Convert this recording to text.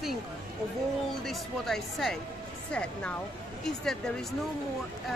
Think of all this what I said now is that there is no more.